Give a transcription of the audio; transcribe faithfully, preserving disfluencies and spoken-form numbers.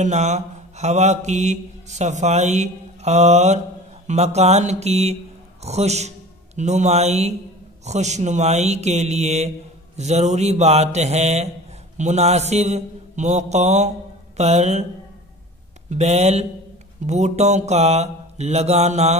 ना हवा की सफाई और मकान की खुशनुमाई खुशनुमाई के लिए ज़रूरी बात है। मुनासिब मौक़ों पर बेल बूटों का लगाना।